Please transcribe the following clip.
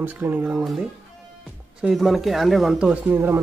Screen ఈ విధంగా ఉంది. సో ఇది మనకి ఆండ్రాయిడ్ 1తో వస్తుంది. ఇందులో.